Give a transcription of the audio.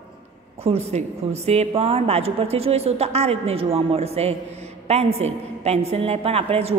ખુરશી, ખુરશી પણ બાજુ પરથી જોઈશું તો આ રીતની જોવા મળશે. પેન્સિલ, પેન્સિલને પણ આપણે.